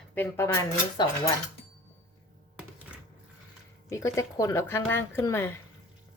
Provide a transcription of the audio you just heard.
เป็นประมาณนี้2 วัน วีก็จะคนเอาข้างล่างขึ้นมา